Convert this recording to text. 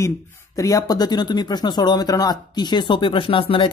तर या पद्धतीने तुम्ही प्रश्न सोडवा मित्रांनो, अतिशय सोपे प्रश्न असणार आहेत.